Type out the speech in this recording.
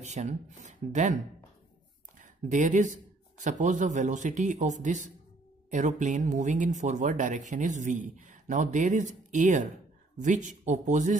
Then there is, suppose the velocity of this aeroplane moving in forward direction is v. Now there is air which opposes.